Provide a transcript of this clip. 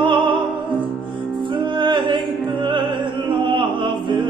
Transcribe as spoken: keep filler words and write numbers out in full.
Vem pela.